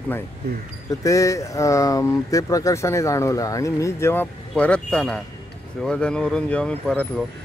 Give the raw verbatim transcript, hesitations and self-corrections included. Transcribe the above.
नाही. तर ते अम, ते प्रकर्षाने जाणवलं. आणि मी जेव्हा परतताना श्रीवर्धनवरून जेव्हा मी परतलो.